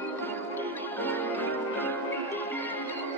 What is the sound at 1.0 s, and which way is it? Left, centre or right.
Music, left.